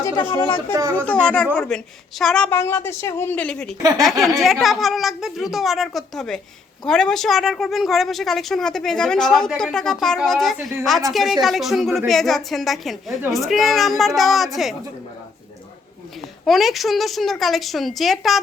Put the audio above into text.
যেটা ভালো লাগবে দ্রুত অর্ডার করবেন, সারা বাংলাদেশে হোম ডেলিভারি। দেখেন, যেটা ভালো লাগবে দ্রুত অর্ডার করতে হবে। ঘরে বসে অর্ডার করবেন, ঘরে বসে কালেকশন হাতে পেয়ে যাবেন। 70 টাকা পার গজে আজকের এই কালেকশনগুলো পেয়ে যাচ্ছেন। দেখেন, স্ক্রিনে নাম্বার দেওয়া আছে। অনেক সুন্দর সুন্দর কালেকশন, যেটা।